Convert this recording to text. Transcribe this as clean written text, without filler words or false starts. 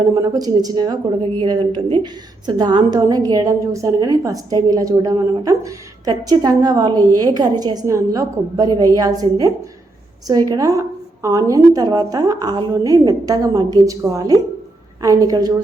మనకు చిన్న చిన్నగా కుడక గీరేది ఉంటుంది. సో దాంతోనే గీరడం చూసాను, కానీ ఫస్ట్ టైం ఇలా చూడడం అనమాట. ఖచ్చితంగా వాళ్ళు ఏ కర్రీ చేసినా అందులో కొబ్బరి వేయాల్సిందే. సో ఇక్కడ ఆనియన్ తర్వాత ఆలూని మెత్తగా మగ్గించుకోవాలి. అండ్ ఇక్కడ.